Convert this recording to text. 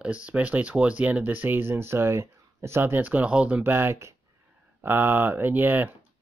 especially towards the end of the season. So it's something that's going to hold them back. And yeah.